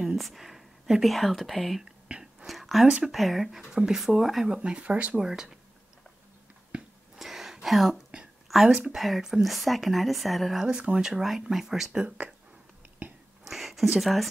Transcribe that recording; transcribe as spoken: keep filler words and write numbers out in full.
There'd be hell to pay. I was prepared from before I wrote my first word. Hell, I was prepared from the second I decided I was going to write my first book. Since two thousand.